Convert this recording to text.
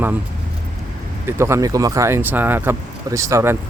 Ma'am. Dito kami kumakain sa restaurant.